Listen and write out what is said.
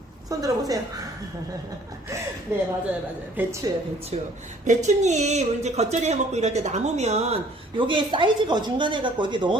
손 들어보세요. 네, 맞아요, 맞아요. 배추예요, 배추. 배추잎 이제 겉절이 해먹고 이럴 때 남으면 요게 사이즈가 어중간해갖고 어디 넣어.